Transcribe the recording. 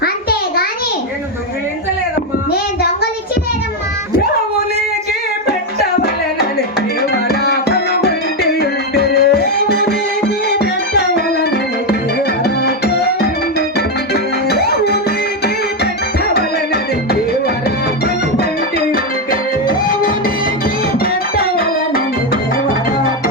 అంతేగాని నేను దొంగిలించలేదమ్మా. నేను దొంగలిచ్చలేదమ్మా. దేవునికి పెట్టవలెనని దేవరా కనుగొంటి ఉంటిరి. దేవునికి పెట్టవలెనని దేవరా దేవునికి పెట్టవలెనని దేవరా కనుగొంటి ఉంటిరి. దేవునికి పెట్టవలెనని దేవరా.